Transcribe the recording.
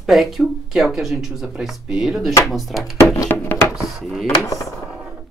Specchio, que é o que a gente usa para espelho. Deixa eu mostrar aqui pertinho para vocês.